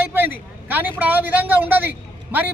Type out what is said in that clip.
అయిపోయింది. కానీ ఇప్పుడు ఆ విధంగా ఉండదు. మరి.